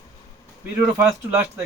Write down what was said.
ভিডিওটা first to last.